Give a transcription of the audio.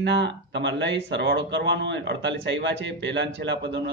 તમારે લઈ સરવાળો કરવાનો, 48 આવ્યા છે. પહેલા છેલ્લા પદોનો.